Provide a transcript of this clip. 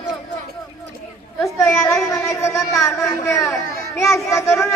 दोस्तो, यालाच म्हणायचं का तारुण्य. मी आजच्या तरुण.